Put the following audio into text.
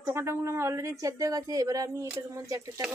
টমেটোগুলো আমার অলরেডি সেদ্ধ হয়ে গেছে। এবারে আমি এটার মধ্যে একটা একটা।